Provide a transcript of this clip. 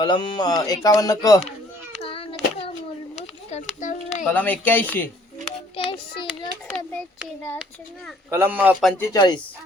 कलम 51 क. मूलभूत कर्तव्य. कलम 81. 81, लोकसभेची रचना. कलम 45.